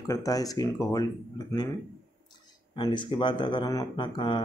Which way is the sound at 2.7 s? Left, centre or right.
Centre.